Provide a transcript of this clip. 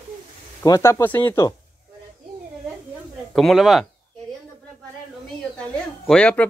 ¿Cómo está, pues, señorito? Por aquí, mire, ve, siempre. ¿Cómo le va? Queriendo preparar lo mío también. Voy a